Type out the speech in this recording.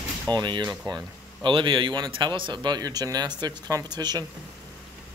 Own a unicorn. Olivia, you want to tell us about your gymnastics competition?